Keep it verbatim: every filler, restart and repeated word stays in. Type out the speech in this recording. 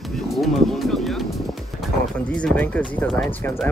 Drumherum liegen. Aber von diesem Winkel sieht das eigentlich ganz einfach.